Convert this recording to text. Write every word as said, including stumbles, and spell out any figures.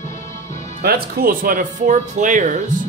That's cool. So out of four players,